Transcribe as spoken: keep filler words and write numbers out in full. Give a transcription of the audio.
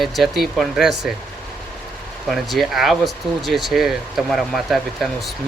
જતી પણ રહેશે, પણ જે આ વસ્તુ જે છે તમારા માતા પિતાનું.